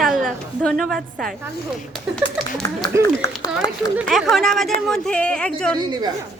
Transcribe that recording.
আল্লাহ, ধন্যবাদ স্যার। এখন আমাদের মধ্যে একজন।